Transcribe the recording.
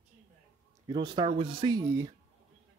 You don't start with Z.